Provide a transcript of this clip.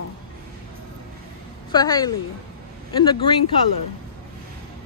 For Haley. In the green color.